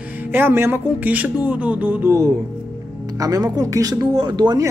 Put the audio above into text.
É a mesma conquista a mesma conquista do One.